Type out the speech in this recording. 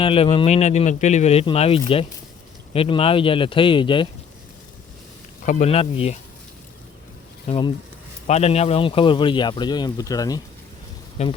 એટલે મહિના દીમાં પેલી વાર હીટમાં આવી જ જાય. હીટમાં આવી જાય એટલે થઈ જાય, ખબર ના જ ગઈ. આમ પાડાની આપણે આમ ખબર પડી જાય આપણે જોઈએ એમ પૂતળાની. કેમ.